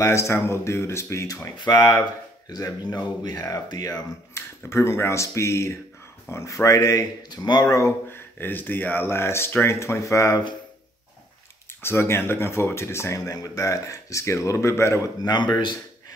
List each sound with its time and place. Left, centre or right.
0.0 s speech: left
1.6 s speech: left
4.3 s speech: left
7.2 s speech: left
8.1 s speech: left
11.8 s speech: left
15.2 s speech: left